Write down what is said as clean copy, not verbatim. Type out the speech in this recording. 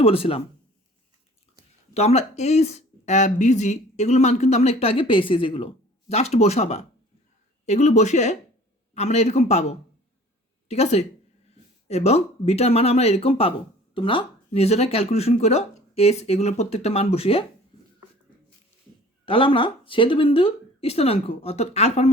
বলেছিলাম। তো আমরা এইচ, বিজি এগুলো মান কিন্তু আমরা একটু আগে পেয়েছি, যেগুলো জাস্ট বসাবা, এগুলো বসিয়ে আমরা এরকম পাবো, ঠিক আছে? এবং বিটার মান আমরা এরকম পাবো। তোমরা নিজেরা ক্যালকুলেশন করো এস এগুলোর প্রত্যেকটা মান বসিয়ে। তাহলে আমরা ছেদবিন্দু স্থানাঙ্ক অর্থাৎ আলফার।